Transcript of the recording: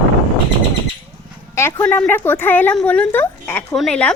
এখন আমরা কোথায় এলাম বলুন তো? এখন এলাম।